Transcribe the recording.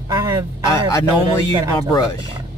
I normally use my brush.